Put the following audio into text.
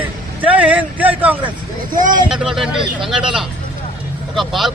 జై హింద్, జై కాంగ్రెస్. సంఘటన ఒక బాల్.